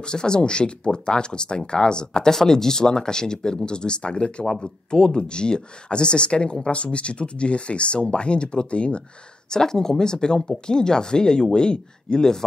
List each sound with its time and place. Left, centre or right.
0.0 s speech: left
2.3 s speech: centre; by 9.0 s left
9.5 s speech: left